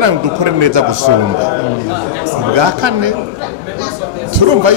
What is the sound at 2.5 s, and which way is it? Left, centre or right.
Speech, right.